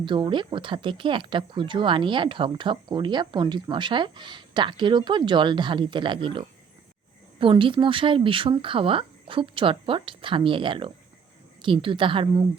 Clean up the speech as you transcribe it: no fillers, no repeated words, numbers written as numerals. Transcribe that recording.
দৌড়ে কোথা থেকে একটা কুজো আনিয়া ঢকঢক করিয়া পণ্ডিতমশাইয়ের টাকের ওপর জল ঢালিতে লাগিল। পণ্ডিতমশাইয়ের বিষম খাওয়া খুব চটপট থামিয়া গেল, কিন্তু তাহার মুখ।